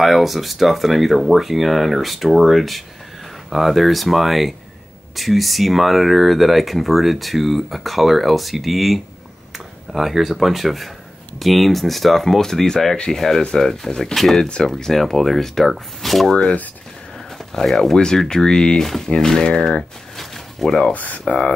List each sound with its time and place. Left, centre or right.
0.0 s speech: centre
17.6 s speech: centre
20.2 s a sound: centre
20.9 s speech: left